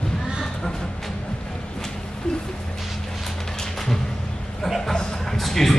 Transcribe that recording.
Excuse me.